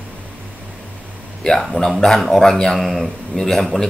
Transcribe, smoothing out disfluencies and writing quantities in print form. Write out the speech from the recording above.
Ya, mudah-mudahan orang yang nyuri handphone ini.